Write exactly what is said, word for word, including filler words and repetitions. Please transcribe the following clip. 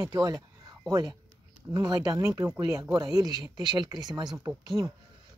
Gente, olha, olha, não vai dar nem pra eu colher agora ele, gente. Deixa ele crescer mais um pouquinho.